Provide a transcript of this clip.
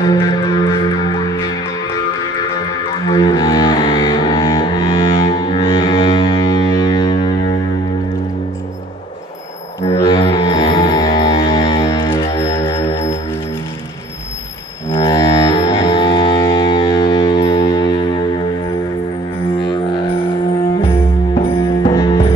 (no speech)